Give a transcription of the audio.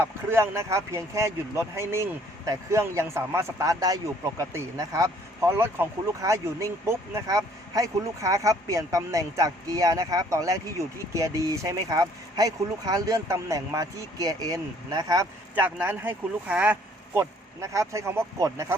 เครื่องนะครับ เพียงแค่หยุดรถให้นิ่ง แต่เครื่องยังสามารถสตาร์ทได้อยู่ปกตินะครับพอรถของคุณลูกค้าอยู่นิ่งปุ๊บนะครับ ให้คุณลูกค้าครับเปลี่ยนตำแหน่งจากเกียร์นะครับ ตอนแรกที่อยู่ที่เกียร์ D ใช่ไหมครับ ให้คุณลูกค้าเลื่อนตำแหน่งมาที่เกียร์ N นะครับ จากนั้นให้คุณลูกค้ากดนะครับ ใช้คำว่ากดนะครับ